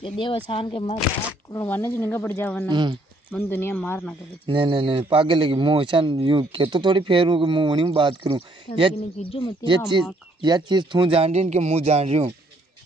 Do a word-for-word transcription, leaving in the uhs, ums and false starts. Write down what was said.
ये देवा छान के मैं बात करूं वाने जो निगाह पड़ जावना मन दुनिया मार ना करे। नहीं नहीं नहीं पागल है कि मुंह शान यूं के तो थोड़ी फेरू कि मुंह वणी बात करूं। ये ये चीज ये चीज तू जान रही कि मुंह जान रही हूं।